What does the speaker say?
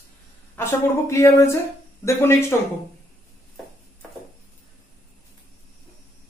আশা করবো ক্লিয়ার হয়েছে। দেখবো নেক্সট অঙ্ক।